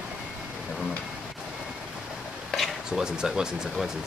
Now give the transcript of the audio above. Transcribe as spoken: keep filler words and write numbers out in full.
Never mind. So what's inside? What's inside? What's inside?